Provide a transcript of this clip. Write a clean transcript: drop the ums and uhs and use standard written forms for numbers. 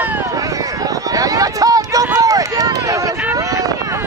Yeah, you got time. Go for it.